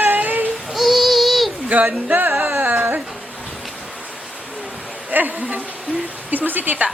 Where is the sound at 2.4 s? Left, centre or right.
Right.